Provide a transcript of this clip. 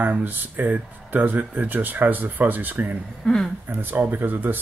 It does it. It just has the fuzzy screen, and it's all because of this.